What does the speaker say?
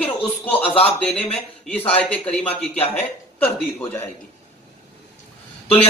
उसको अजाब देने में इस आयत करीमा की क्या है, तरदीद हो जाएगी। तो।